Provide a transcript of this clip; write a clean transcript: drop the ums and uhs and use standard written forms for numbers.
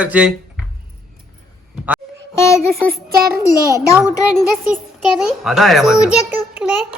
ഏത് സിസ്റ്റർ ഇല്ലേ, ഡോക്ടറിന്റെ സിസ്റ്റർ. അതായാ മതി. സൂചിയൊക്കെ വെക്കണേ.